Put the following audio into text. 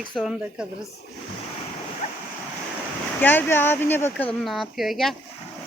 Zorunda kalırız. Gel bir abine bakalım ne yapıyor. Gel.